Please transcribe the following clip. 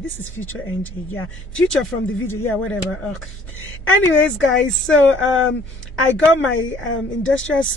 This is Future NJ, yeah, Future from the video, yeah, whatever. Ugh. Anyways, guys, so I got my industrial.